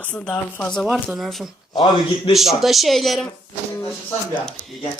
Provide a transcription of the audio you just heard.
Aslında daha fazla var da nerf'üm. Abi gitmiş lan. Şurada şeylerim. Yaklaşırsan bir an. Bir gel.